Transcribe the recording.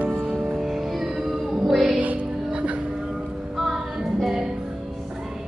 You wait on an empty.